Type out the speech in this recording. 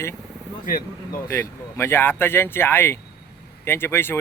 Fail, loss. Fail. म्हणजे आता ज्यांचे आहे त्यांचे पैसे.